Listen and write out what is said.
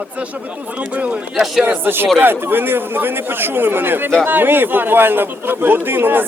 Це, що ви тут зробили. Я ще раз повторюю. Зачекайте, ви не почули мене. Ми буквально годину назад.